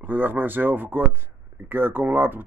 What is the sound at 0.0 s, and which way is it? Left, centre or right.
Speech, right.